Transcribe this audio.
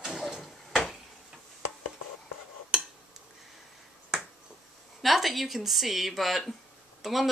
Not that you can see, but the one